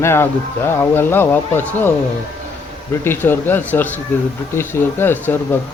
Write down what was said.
ಆಗುತ್ತೆ, ಅವೆಲ್ಲ ವಾಪಸ್ಸು ಬ್ರಿಟಿಷವ್ರಿಗೆ ಸೇರಬೇಕು.